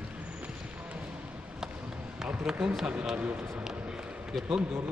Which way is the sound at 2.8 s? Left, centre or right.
Right.